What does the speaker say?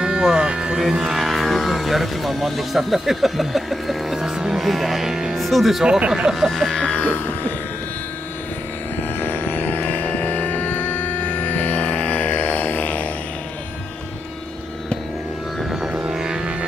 今日はこれに十分やる気満々できたんだけど。久しぶりに元気だなと思って。そうでしょ。